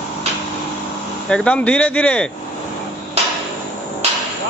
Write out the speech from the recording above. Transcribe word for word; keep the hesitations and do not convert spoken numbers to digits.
एकदम धीरे धीरे।